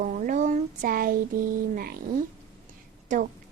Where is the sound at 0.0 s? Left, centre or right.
Right.